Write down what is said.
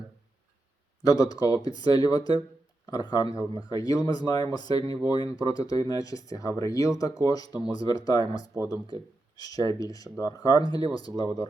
Додатково підсилювати. Архангел Михаїл, ми знаємо, сильний воїн проти тої нечисті, Гавриїл також, тому звертаємось подумки ще більше до архангелів, особливо до